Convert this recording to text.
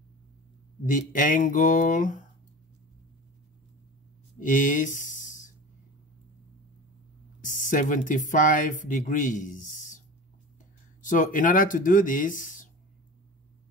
The angle is 75 degrees. So in order to do this,